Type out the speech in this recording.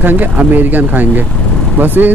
खाएंगे, अमेरिकन खाएंगे। बस ये।